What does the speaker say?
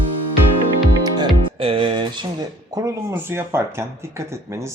Evet, şimdi kurulumumuzu yaparken dikkat etmeniz